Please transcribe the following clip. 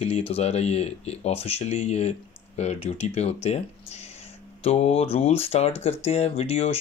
लिए तो ज़ाहिर है ये ऑफिशियली ये ड्यूटी पे होते हैं। तो रूल स्टार्ट करते हैं। वीडियो।